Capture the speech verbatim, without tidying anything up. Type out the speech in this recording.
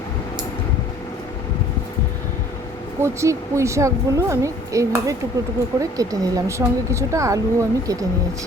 কচি পুঁই শাকগুলো আমি এইভাবে টুকরো টুকরো করে কেটে নিলাম, সঙ্গে কিছুটা আলুও আমি কেটে নিয়েছি।